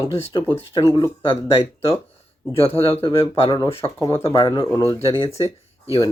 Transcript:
সংশ্লিষ্ট প্রতিষ্ঠানগুলো তাদের দায়িত্ব যথাযথভাবে পালন ও সক্ষমতা বাড়ানোর অনুরোধ জানিয়েছে ইউএন।